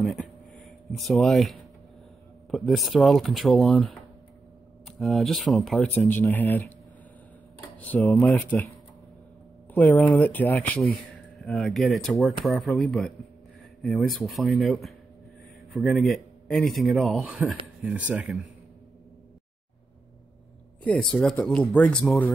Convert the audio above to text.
On it. And so I put this throttle control on just from a parts engine I had. So I might have to play around with it to actually get it to work properly, but anyways, we'll find out if we're going to get anything at all in a second. Okay, so I got that little Briggs motor.